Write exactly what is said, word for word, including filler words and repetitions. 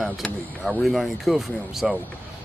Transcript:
To me. I really ain't cuff him. So.